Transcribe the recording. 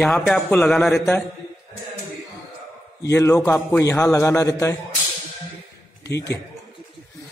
यहाँ पे आपको लगाना रहता है, ये लॉक आपको यहाँ लगाना रहता है, ठीक है।